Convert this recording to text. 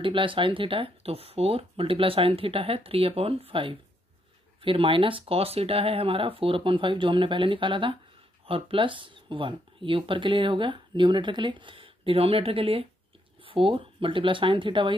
Multiply sine theta है तो 4 multiply sine theta है 3/5, फिर minus cos theta है हमारा 4/5 जो हमने पहले निकाला था, और प्लस 1। ये ऊपर के लिए हो गया न्यूमरेटर के लिए। डिनोमिनेटर के लिए 4 multiply sine theta वही।